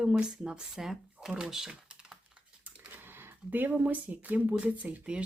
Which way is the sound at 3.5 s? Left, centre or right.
Right.